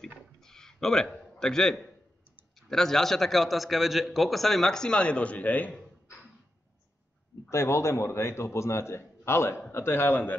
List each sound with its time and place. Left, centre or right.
0.0 s a sound: centre
2.7 s a man's voice: centre; by 5.8 s left
7.4 s a man's voice: left